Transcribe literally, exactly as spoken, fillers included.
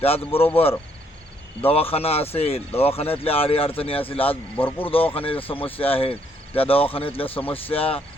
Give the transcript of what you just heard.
त्याचबरोबर दवाखाना असेल, दवाखान्यातल्या अडीअडचणी असेल, आज भरपूर दवाखान्याच्या समस्या आहेत, त्या दवाखान्यातल्या समस्या.